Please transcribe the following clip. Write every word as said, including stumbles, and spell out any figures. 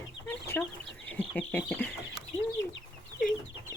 Нічого.